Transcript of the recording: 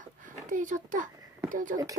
떼졌다. 떼졌다.